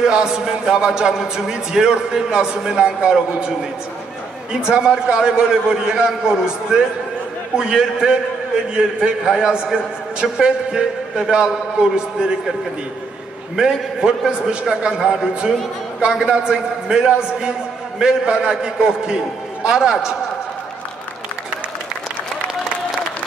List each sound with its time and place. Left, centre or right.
0.0 s a man's voice: centre
13.6 s a man's voice: centre